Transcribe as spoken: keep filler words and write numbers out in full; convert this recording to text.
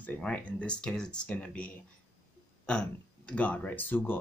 Thing, right? In this case, it's gonna be um, God, right? Sugo.